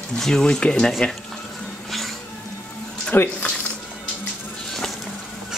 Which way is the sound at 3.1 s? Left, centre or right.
Left.